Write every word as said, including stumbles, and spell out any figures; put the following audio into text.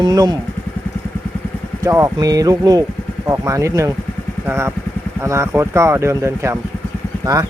นุ่มๆ จะออกมีลูกๆออกมานิดนึงนะครับ อนาคตก็เดิมเดินแคม นะ